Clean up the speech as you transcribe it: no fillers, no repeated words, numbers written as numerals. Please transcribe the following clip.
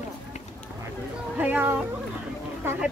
係啊，但係。